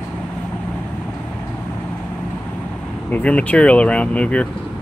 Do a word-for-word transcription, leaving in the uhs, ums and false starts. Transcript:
Move your material around, move your